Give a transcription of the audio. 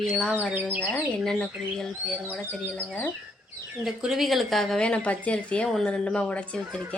குருவிகளாக வருதுங்க. என்னென்ன குருவிகள் பேரும் கூட தெரியலைங்க. இந்த குருவிகளுக்காகவே நான் பச்சரிசியை ஒன்று ரெண்டுமா உடச்சி வச்சுருக்கேன்.